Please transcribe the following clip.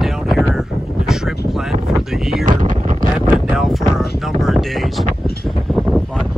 Down here in the shrimp plant for the year, have been now for a number of days. But